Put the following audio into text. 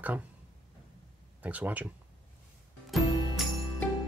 Thanks for watching.